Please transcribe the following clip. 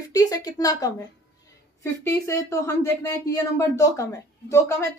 50 से कितना कम है, 50 से तो हम देख रहे हैं कि ये नंबर 2 कम है, 2 कम है।